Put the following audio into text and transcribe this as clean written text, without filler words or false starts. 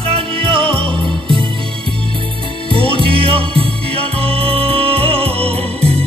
Años, ya no.